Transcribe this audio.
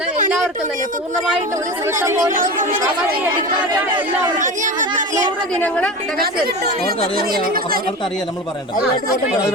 എല്ലാവർക്കും തന്നെ പൂർണ്ണമായിട്ട് ഒരു ദിവസം പോലും അവധി എടുക്കാത്ത എല്ലാവർക്കും 100 ദിനങ്ങൾ തികച്ചത്. അവർക്കറിയാം, നമ്മൾ പറയേണ്ടത്.